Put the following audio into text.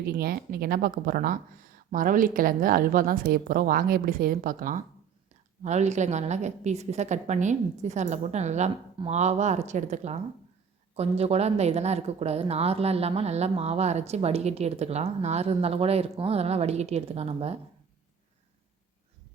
இருக்கீங்க? இன்றைக்கி என்ன பார்க்க போகிறோன்னா, மரவள்ளிக்கிழங்கு அல்வா தான் செய்ய போகிறோம். வாங்க எப்படி செய்யுதுன்னு பார்க்கலாம். மரவள்ளிக்கிழங்கு நல்லா பீஸ் பீஸாக கட் பண்ணி மிக்ஸி சாரில் போட்டு நல்லா மாவாக அரைச்சி எடுத்துக்கலாம். கொஞ்சம் கூட அந்த இதெல்லாம் இருக்கக்கூடாது, நார்லாம் இல்லாமல் நல்லா மாவாக அரைச்சி வடிகட்டி எடுத்துக்கலாம். நார் இருந்தாலும் கூட இருக்கும், அதனால் வடிகட்டி எடுத்துக்கலாம் நம்ம.